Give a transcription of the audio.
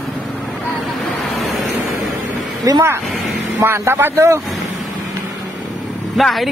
5. Mantap atuh. Nah, ini.